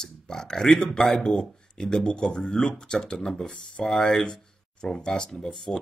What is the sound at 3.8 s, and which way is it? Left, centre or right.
Speech, centre.